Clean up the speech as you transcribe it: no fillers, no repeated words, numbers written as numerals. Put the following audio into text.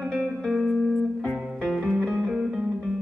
(no speech)